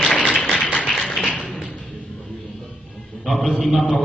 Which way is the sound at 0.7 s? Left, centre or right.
Left.